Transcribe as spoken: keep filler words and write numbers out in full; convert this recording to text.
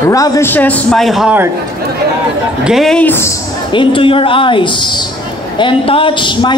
Ravishes my heart. Gaze into your eyes and touch my